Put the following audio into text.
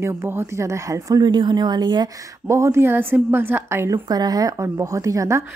बहुत ही ज़्यादा helpful video होने वाली है। बहुत ही ज़्यादा सिंपल सा I look करा है और बहुत ही ज़्यादा।